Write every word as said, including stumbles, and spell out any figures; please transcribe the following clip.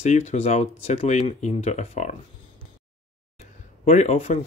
Saved without settling into a farm. Very often.